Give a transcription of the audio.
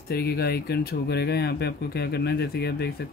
तरीके का icon show करेगा। यहाँ पे आपको क्या करना है, जैसे कि आप देख सकते।